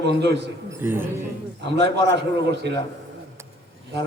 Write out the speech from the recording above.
বন্ধ হয়েছে। আমরাই পড়া শুরু করছিলাম।